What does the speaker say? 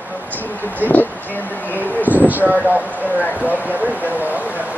Team contingent and tandem behaviors to ensure our dolphins interact well together and get along and have.